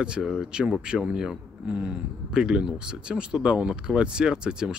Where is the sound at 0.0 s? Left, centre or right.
Centre.